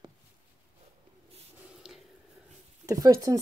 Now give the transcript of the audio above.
The first and